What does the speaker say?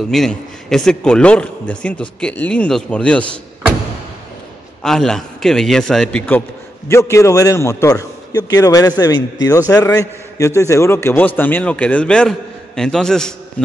Miren, ese color de asientos, qué lindos, por Dios. ¡Hala! ¡Qué belleza de pickup! Yo quiero ver el motor. Yo quiero ver ese 22R. Yo estoy seguro que vos también lo querés ver. Entonces,